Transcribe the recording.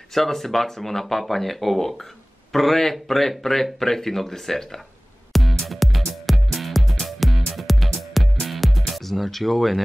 Sada se bacamo na papanje ovog prefinog deserta. Znači ovo je